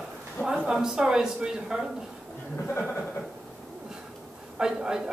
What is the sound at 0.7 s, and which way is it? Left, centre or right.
Speech, centre.